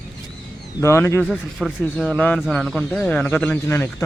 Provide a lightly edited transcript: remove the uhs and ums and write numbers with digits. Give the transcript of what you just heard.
దాన్ని చూసే సల్ఫర్ సీసాలా అని అనుకుంటే వెనకతల నుంచి నేను ఎక్కుతాను.